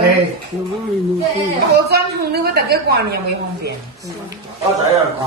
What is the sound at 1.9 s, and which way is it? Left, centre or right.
A woman's voice, right.